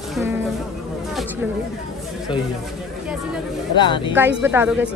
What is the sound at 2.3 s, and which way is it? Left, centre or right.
Speech, centre.